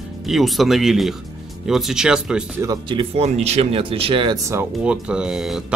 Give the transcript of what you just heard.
И установили их. И вот сейчас, то есть, этот телефон ничем не отличается от